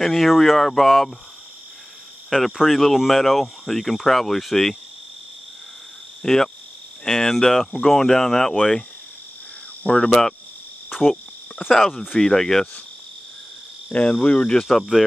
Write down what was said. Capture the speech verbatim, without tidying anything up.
And here we are, Bob, at a pretty little meadow that you can probably see. Yep. And uh, we're going down that way. We're at about a thousand feet, I guess. And we were just up there.